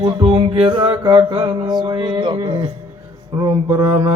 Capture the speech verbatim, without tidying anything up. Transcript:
કુટુંબ કેરા કાકાનો રોમપરાના.